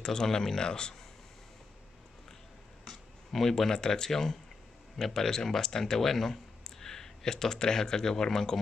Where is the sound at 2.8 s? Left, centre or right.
Centre.